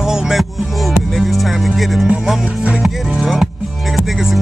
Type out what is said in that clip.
Whole Maywood movement, nigga. It's time to get it. My mama finna get it, yo. Niggas think it's a